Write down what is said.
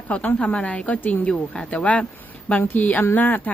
เขาต้องทำอะไรก็จริงอยู่ค่ะ แต่ว่าบางทีอำนาจท